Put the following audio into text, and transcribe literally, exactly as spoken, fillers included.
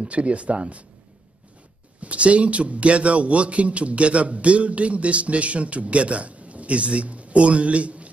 To their stance. Staying together, working together, building this nation together is the only